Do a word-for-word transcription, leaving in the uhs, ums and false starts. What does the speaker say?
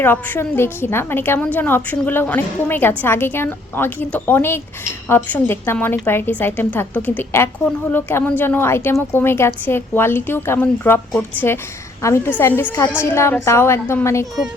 Option দেখি না, মানে কেমন যেন অপশনগুলো অনেক কমে গেছে। আগে কেন আগে কিন্তু অনেক অপশন দেখতাম, অনেক ভ্যারাইটিস আইটেম থাকতো, কিন্তু এখন হলো কেমন যেন আইটেমও কমে গেছে, কোয়ালিটিও কেমন ড্রপ করছে। আমি একটু স্যান্ডউইচ খাচ্ছিলাম, তাও একদম মানে খুব।